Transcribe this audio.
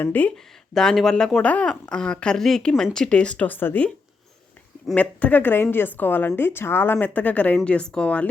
అండి. దానివల్ల కూడా ఆ కర్రీకి మంచి టేస్ట్ వస్తుంది. మెత్తగా గ్రైండ్ చేసుకోవాలండి, చాలా మెత్తగా గ్రైండ్ చేసుకోవాలి.